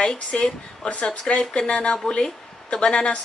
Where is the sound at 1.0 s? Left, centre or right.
Left.